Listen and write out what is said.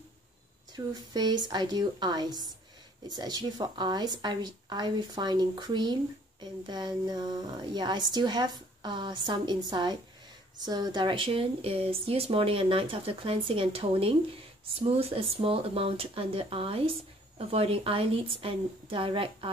TruFace Ideal Eyes. It's actually for eyes, eye refining cream, and then yeah, I still have some inside. So direction is use morning and night after cleansing and toning. Smooth a small amount under eyes, avoiding eyelids and direct